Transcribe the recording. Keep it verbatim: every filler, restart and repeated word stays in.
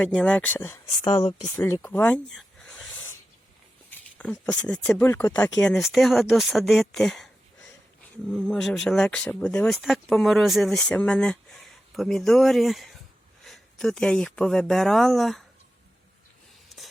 Сьогодні легше стало після лікування. Цибульку так я не встигла досадити. Може, вже легше буде. Ось так поморозилися в мене помідори. Тут я їх повибирала.